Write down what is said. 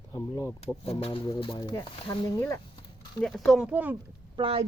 ทำรอบประมาณวงใบ เนี่ยทำอย่างนี้แหละ เนี่ยทรงพุ่มปลาย